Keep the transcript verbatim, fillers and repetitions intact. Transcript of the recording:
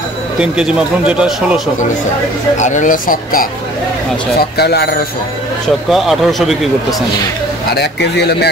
তিন কেজি মাবরুম যেটা ষোলোশো। ষোলোশো। আর হলো ছক্কা। আচ্ছা, ছক্কা হলো আঠারোশো। ছক্কা আঠারোশো বিক্রি করতেছেন। আর এক কেজি হলো।